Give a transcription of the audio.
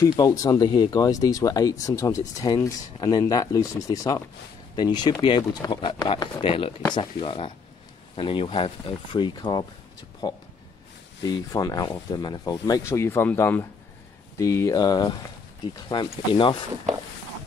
Two bolts under here, guys. These were 8, sometimes it's 10s, and then that loosens this up. Then you should be able to pop that back there, look, exactly like that. And then you'll have a free carb to pop the front out of the manifold. Make sure you've undone the clamp enough.